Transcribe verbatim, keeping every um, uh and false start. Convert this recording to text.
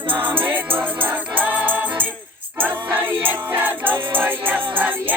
Нами козаками, коса в'ється до пояса.